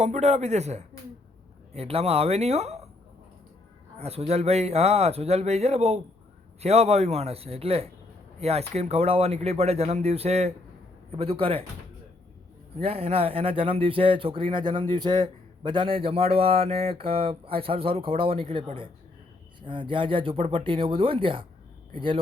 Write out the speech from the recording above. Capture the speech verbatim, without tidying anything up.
Computer આપી દેશે. એટલામાં આવે નહીં હો. આ સુજલભાઈ, હા, સુજલભાઈ છે ને બહુ સેવાભાવી માણસ છે, એટલે એ આઈસ્ક્રીમ ખવડાવવા નીકળી પડે જન્મદિવસે, એ બધું કરે, સમજ્યા? એના એના જન્મદિવસે, છોકરીના જન્મદિવસે બધાને જમાડવા અને ક- આ સારું સારું ખવડાવવા નીકળી પડે, જ્યાં જ્યાં ઝૂંપડપટ્ટી ને એવું બધું હોય ને ત્યાં કે જે.